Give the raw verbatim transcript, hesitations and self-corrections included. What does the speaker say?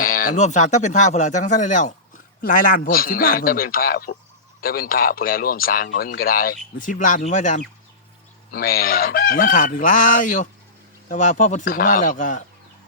ก็ร่วมสร้างถ้าเป็นพระพวกเราจังซั่นได้แล้ว หลายล้านโพดสิบล้าน ถ้าเป็นพระผู้ถ้าเป็นพระผู้ใดร่วมสร้างเพิ่นก็ได้ สิบล้านแม่นว่าอาจารย์ แม่ ยังขาดอีกหลายอยู่ แต่ว่าพ่อเพิ่นสึกมาแล้วก็